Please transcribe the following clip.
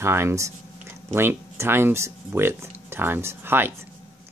times length times width times height.